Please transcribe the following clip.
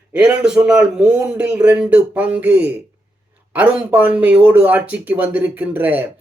ஏனென்று சொன்னால் 3/2 பங்கு அரும்பான்மையோடு ஆட்சிக்கு வந்திருக்கின்ற